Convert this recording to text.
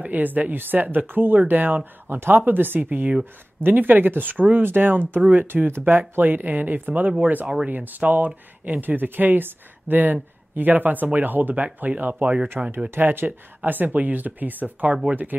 Is that you set the cooler down on top of the CPU, then you've got to get the screws down through it to the back plate, and if the motherboard is already installed into the case, then you got to find some way to hold the back plate up while you're trying to attach it. I simply used a piece of cardboard that came